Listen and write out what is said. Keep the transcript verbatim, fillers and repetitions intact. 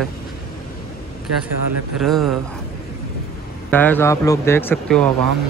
क्या ख्याल है फिर गाइस? आप लोग देख सकते हो अवाम।